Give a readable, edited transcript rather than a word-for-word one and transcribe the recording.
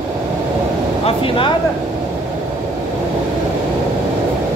Afinada.